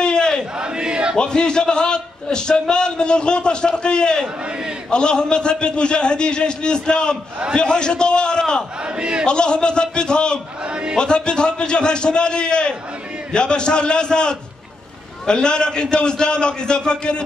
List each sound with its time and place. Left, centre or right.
0.0 s battle cry: centre
0.6 s battle cry: right
1.1 s a man's voice: left
8.8 s a man's voice: right
9.2 s a man's voice: left
10.7 s a man's voice: right
11.0 s a man's voice: left